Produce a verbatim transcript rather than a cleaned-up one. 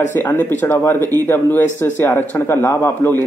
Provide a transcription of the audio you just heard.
से अन्य पिछड़ा वर्ग, E W S से आरक्षण का लाभ आप लोग।